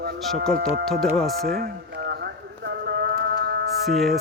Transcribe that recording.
সকল তথ্য দেওয়া আছে। CS।